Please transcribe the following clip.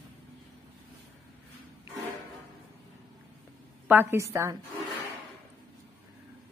Pakistan.